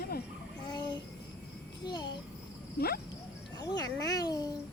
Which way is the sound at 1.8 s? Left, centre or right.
Left.